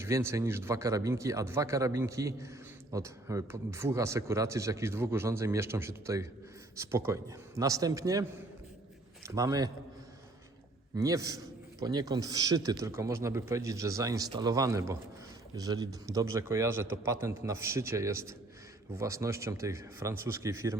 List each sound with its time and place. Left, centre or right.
0.0 s speech: centre
10.9 s speech: centre